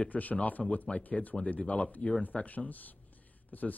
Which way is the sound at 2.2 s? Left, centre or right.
Left.